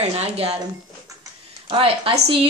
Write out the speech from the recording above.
And I got him. Alright, I see you.